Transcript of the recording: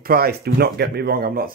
Price. Do not get me wrong, I'm not